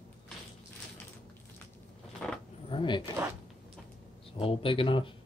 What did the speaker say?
All right, is the hole big enough?